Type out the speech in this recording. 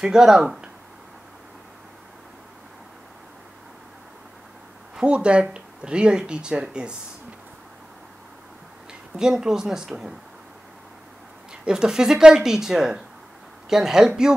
Figure out who that real teacher is. Gain closeness to him. If the physical teacher can help you